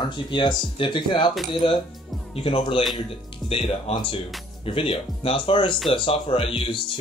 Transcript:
ArmGPS. If it can output data, you can overlay your data onto your video. Now, as far as the software I use